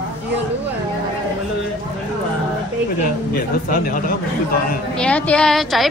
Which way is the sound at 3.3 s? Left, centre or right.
Left.